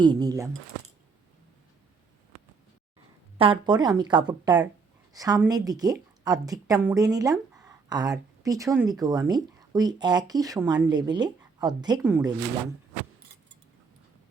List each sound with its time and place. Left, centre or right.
0.0 s speech: centre
3.3 s speech: centre